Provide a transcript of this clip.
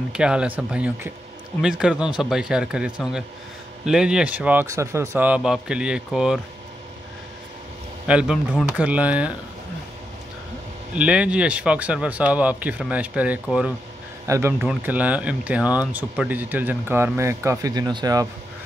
क्या हाल है सब भाइयों के? उम्मीद करता हूँ सब भाई खैर खैरियत से होंगे। ले जी अशफाक सरफर साहब आपके लिए एक और एल्बम ढूंढ कर लाए हैं। ले जी अशफाक सरवर साहब आपकी फरमाइश पर एक और एल्बम ढूंढ कर लाए हैं। इम्तिहान सुपर डिजिटल झनकार में काफ़ी दिनों से आप।